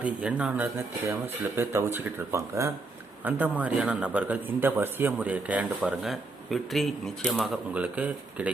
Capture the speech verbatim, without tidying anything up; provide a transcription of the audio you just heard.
என்ன ஆனதுன்னு தெரியாமல் சில பேர் தவிச்சுக்கிட்டு இருப்பாங்க. அந்த மாதிரியான நபர்கள் இந்த வசிய முறையை கையாண்டு பாருங்கள், வெற்றி நிச்சயமாக உங்களுக்கு கிடைக்கும்.